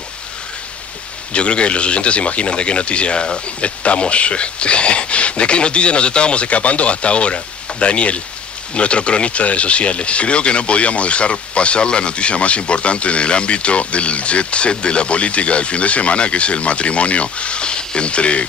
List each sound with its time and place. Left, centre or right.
1.3 s speech: left